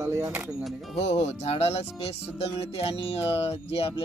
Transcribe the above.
या अनुषंगाने का? हो, झाडाला स्पेस सुद्धा मिळते आणि जे आपल्या.